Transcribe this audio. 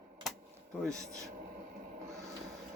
То есть.